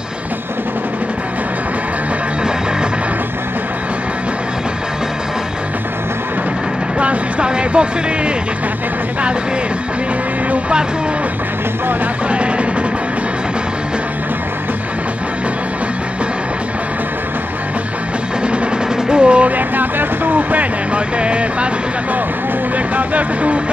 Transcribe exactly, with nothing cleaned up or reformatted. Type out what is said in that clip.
Lanci štane bokseri, ništa se ne raditi, mi u parku sedimo na sve. Uvijek nam nešto tupe, nemojte paziti na to, uvijek nam nešto tupe.